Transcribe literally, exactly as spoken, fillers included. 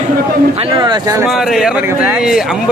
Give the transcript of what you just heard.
அண்ணனோட சேனல் சுமார் இரநூத்தி ஐம்பது.